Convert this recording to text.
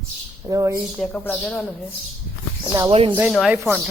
જો એ રીતે કપડાં પહેરવાનું છે. અને આ વરુણભાઈનો આઈફોન.